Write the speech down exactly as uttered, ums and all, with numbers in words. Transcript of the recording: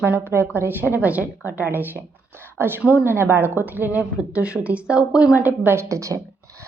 પ્રયોગ કરે છે અને વજન ઘટાડે છે. અજમો નાના બાળકોથી લઈને વૃદ્ધો સુધી સૌ કોઈ માટે બેસ્ટ છે.